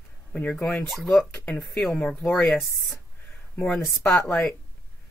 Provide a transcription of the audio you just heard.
When you're going to look and feel more glorious, more in the spotlight.